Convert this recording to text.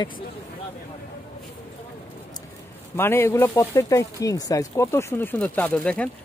মানে এগুলো প্রত্যেকটাই কিং সাইজ। কত সুন্দর সুন্দর চাদর দেখেন।